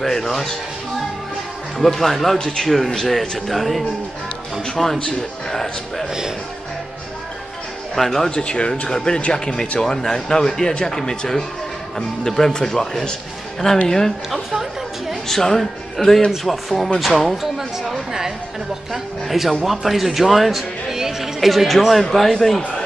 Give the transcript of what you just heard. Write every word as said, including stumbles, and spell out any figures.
Very nice. And we're playing loads of tunes here today. I'm trying to... That's better, yeah. Playing loads of tunes. I've got a bit of Jackie Mittoo on now. No, yeah, Jackie Mittoo and the Brentford Rockers. And how are you? I'm fine, thank you. So, Liam's what, four months old? Four months old now, and a whopper. He's a whopper, he's a giant. He is, he's a He's a giant baby.